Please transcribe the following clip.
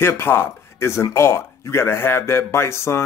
Hip hop is an art. You gotta have that bite, son.